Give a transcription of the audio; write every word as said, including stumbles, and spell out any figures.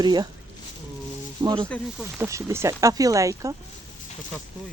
Мор- сто шістдесят. А філейка? Така сто.